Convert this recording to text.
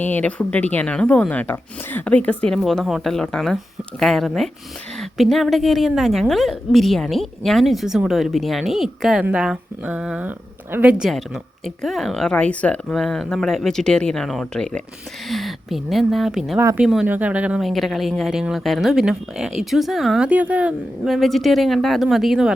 നേരെ ഫുഡ് അടിക്കാനാണ് പോകുന്നത് കേട്ടോ. അപ്പോൾ ഇക്ക സ്ഥിരം പോകുന്ന ഹോട്ടലിലോട്ടാണ് കയറുന്നത്. പിന്നെ അവിടെ കയറി എന്താ, ഞങ്ങൾ ബിരിയാണി, ഞാനും ഇച്ചൂസും കൂടെ ഒരു ബിരിയാണി, ഇക്ക എന്താ വെജായിരുന്നു. ഇക്ക റൈസ് നമ്മുടെ വെജിറ്റേറിയനാണ് ഓർഡർ ചെയ്തത്. പിന്നെ എന്താ, പിന്നെ വാപ്പി മോനുമൊക്കെ അവിടെ കിടന്ന് ഭയങ്കര കളിയും കാര്യങ്ങളൊക്കെ ആയിരുന്നു. പിന്നെ ഇച്ചൂസ് ആദ്യമൊക്കെ വെജിറ്റേറിയൻ കണ്ടാൽ അത് മതിയെന്ന്.